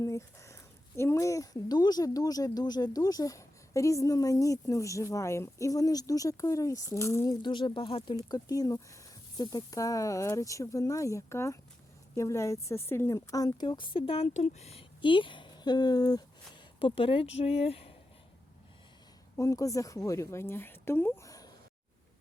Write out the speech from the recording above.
Них. І ми дуже-дуже-дуже-дуже різноманітно вживаємо. І вони ж дуже корисні, у них дуже багато лікопіну. Це така речовина, яка є сильним антиоксидантом і попереджує онкозахворювання. Тому